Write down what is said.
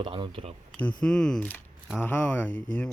나누더라고. 아하.